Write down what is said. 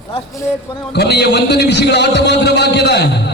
ಕೊನೆಯ ಒಂದು ನಿಮಿಷಗಳ ಆಟ ಮಾತ್ರ ಬಾಕಿ ಇದೆ.